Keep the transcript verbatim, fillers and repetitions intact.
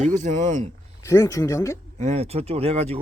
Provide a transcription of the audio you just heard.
이것은 주행 충전기? 예, 저쪽으로 해가지고.